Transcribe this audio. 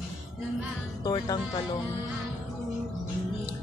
Tortang talong.